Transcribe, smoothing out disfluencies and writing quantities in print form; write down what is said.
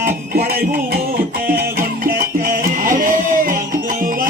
வளைவு ஓட்ட கொண்ட கரி வந்து.